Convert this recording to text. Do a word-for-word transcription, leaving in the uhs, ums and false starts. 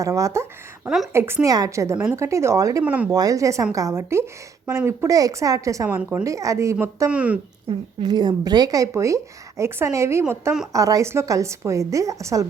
తర్వాత మనం ఎగ్స్ని యాడ్ చేద్దాం. ఎందుకంటే ఇది ఆల్రెడీ మనం బాయిల్ చేసాం కాబట్టి మనం ఇప్పుడే ఎగ్స్ యాడ్ చేసాం అనుకోండి, అది మొత్తం బ్రేక్ అయిపోయి ఎగ్స్ అనేవి మొత్తం ఆ రైస్లో కలిసిపోయిద్ది అసలు.